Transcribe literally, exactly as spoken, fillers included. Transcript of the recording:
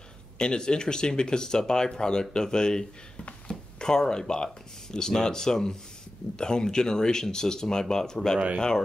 And it's interesting because it's a byproduct of a car I bought. It's not some home generation system I bought for backup Right. power.